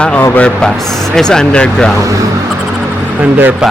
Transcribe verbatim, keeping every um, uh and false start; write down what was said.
Overpass. Eh, sa underground. Underpass.